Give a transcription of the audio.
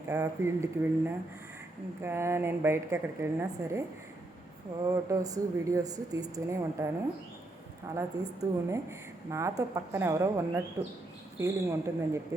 ఫీల్డ్కి వెళ్ళినా, ఇంకా నేను బయటకి ఎక్కడికి వెళ్ళినా సరే ఫొటోస్, వీడియోస్ తీస్తూనే ఉంటాను. అలా తీస్తూనే నాతో పక్కన ఎవరో ఉన్నట్టు ఫీలింగ్ ఉంటుందని చెప్పి.